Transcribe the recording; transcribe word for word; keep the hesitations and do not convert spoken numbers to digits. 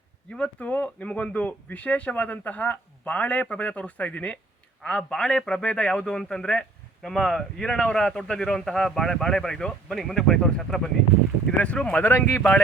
ಇವತ್ತು ನಿಮಗೊಂದು ವಿಶೇಷವಾದಂತಹ ಬಾಳೆ ಪ್ರಭೇದ ತೋರಿಸ್ತಾ ಇದ್ದೀನಿ. ಆ ಬಾಳೆ ಪ್ರಭೇದ ಯಾವುದು ಅಂತಂದ್ರೆ ನಮ್ಮ ಈರಣ್ಣ ಅವರ ತೋಟದಲ್ಲಿರುವಂತಹ ಬಾಳೆ ಬಾಳೆ ಬ- ಇದು. ಬನ್ನಿ, ಮುಂದೆ ಬನ್ನಿ, ತೋರಿಸಿ, ಹತ್ರ ಬನ್ನಿ. ಇದ್ರ ಹೆಸರು ಮದರಂಗಿ ಬಾಳೆ.